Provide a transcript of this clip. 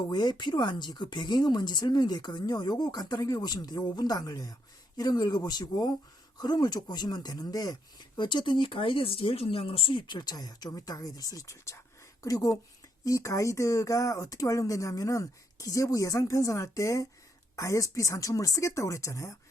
왜 필요한지 그 배경은 뭔지 설명되어 있거든요. 요거 간단하게 읽어보시면 돼요. 5분도 안 걸려요. 이런 거 읽어보시고 흐름을 쭉 보시면 되는데 어쨌든 이 가이드에서 제일 중요한 건 수집 절차예요. 좀 이따 하게 될 수집 절차. 그리고 이 가이드가 어떻게 활용되냐면은 기재부 예산 편성할 때 ISP 산출물을 쓰겠다고 그랬잖아요.